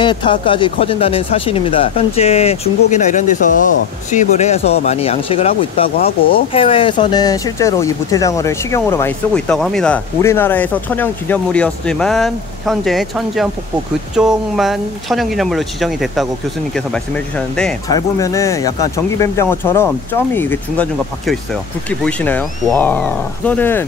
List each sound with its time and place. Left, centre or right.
0.0 s speech: centre